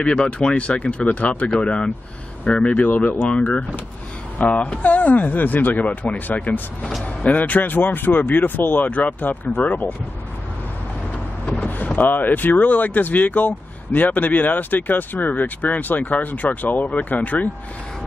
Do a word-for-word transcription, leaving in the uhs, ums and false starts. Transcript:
Maybe about twenty seconds for the top to go down, or maybe a little bit longer. Uh, eh, it seems like about twenty seconds. And then it transforms to a beautiful uh, drop top convertible. Uh, if you really like this vehicle and you happen to be an out-of-state customer, or you've experienced selling cars and trucks all over the country,